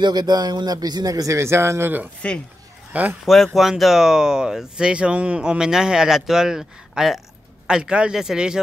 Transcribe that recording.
Video que estaban en una piscina que se besaban los dos. Sí. ¿Ah? Fue cuando se hizo un homenaje al actual alcalde, se le hizo.